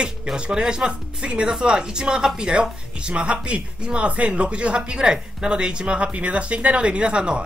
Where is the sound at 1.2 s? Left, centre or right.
Right.